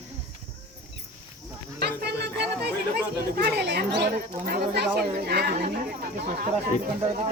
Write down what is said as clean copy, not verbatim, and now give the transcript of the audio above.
वंजारवाडी गाव आहे, या ठिकाणी ते स्वस्त राशन दुकानदाराचे.